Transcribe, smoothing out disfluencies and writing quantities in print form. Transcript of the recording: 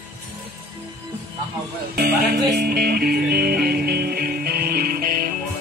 Barang wis.